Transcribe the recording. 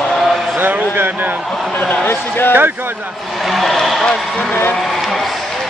They're all going down. There she goes. Go, Kaiser! Kaiser's in there.